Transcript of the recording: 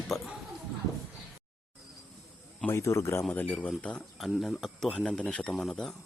ಮೈದೂರು ಗ್ರಾಮದಲ್ಲಿರುವಂಥ 10-11ನೇ ಶತಮಾನದ.